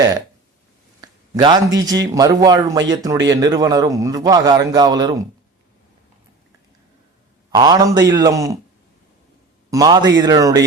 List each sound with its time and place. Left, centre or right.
1.0 s a sound: centre
1.8 s a man's voice: centre
7.5 s a man's voice: centre
9.6 s a man's voice: centre